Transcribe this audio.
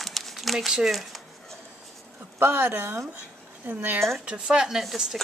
Make sure the bottom in there to flatten it just a